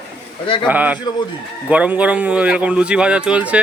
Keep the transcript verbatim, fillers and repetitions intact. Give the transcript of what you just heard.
আর গরম গরম এরকম লুচি ভাজা চলছে।